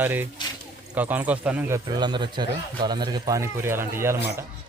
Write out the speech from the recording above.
ఇంకా కొనుక్కొస్తాను. ఇంకా పిల్లలందరూ వచ్చారు, వాళ్ళందరికీ పానీపూరి అలాంటివి ఇవ్వాలన్నమాట.